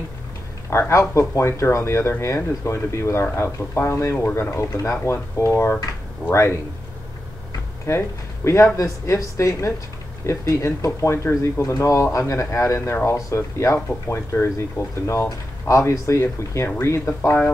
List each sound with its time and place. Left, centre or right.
0.7 s speech: left
7.9 s speech: left